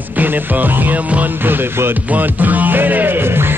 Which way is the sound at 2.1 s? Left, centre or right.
Right.